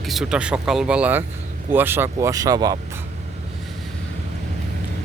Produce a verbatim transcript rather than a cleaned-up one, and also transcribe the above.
কিছুটা সকালবেলা কুয়াশা কুয়াশা ভাব।